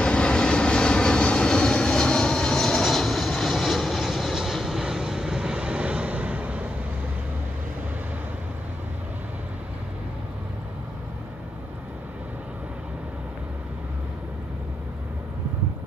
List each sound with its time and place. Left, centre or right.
0.0 s vehicle: centre; by 6.7 s right